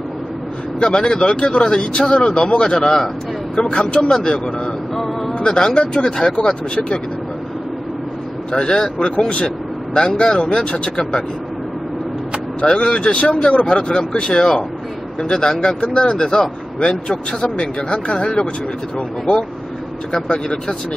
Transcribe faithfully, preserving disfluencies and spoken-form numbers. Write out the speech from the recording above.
그러니까 만약에 넓게 돌아서 이 차선을 넘어가잖아. 네. 그러면 감점만 돼요, 그거는. 어. 근데 난간 쪽에 닿을 것 같으면 실격이 되는 거야. 자, 이제 우리 공식. 난간 오면 좌측 깜빡이. 자, 여기서 이제 시험장으로 바로 들어가면 끝이에요. 네. 그럼 이제 난간 끝나는 데서 왼쪽 차선 변경 한 칸 하려고 지금 이렇게 들어온 거고, 이제 깜빡이를 켰으니.